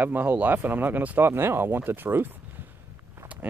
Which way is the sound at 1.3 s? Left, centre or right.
Right.